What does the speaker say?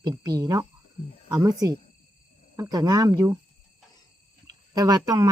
เป็นปีเนาะ เอามาฉีด มันก็งามอยู่ แต่ว่าต้อง